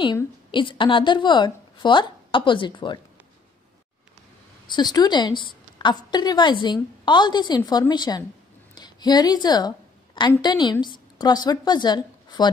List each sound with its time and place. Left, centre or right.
0.0 s a woman's voice: centre
4.6 s a woman's voice: centre